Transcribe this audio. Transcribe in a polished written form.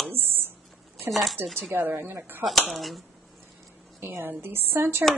Connected together. I'm going to cut them, and the center